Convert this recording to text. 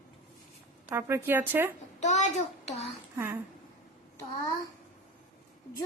তারপরে কি আছে? ত যুক্ত। হ্যাঁ। ত।